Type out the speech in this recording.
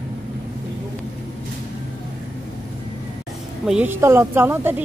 Mà yếu tao lo cho nó tới đi.